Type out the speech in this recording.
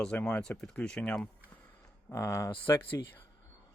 Займаються підключенням секцій.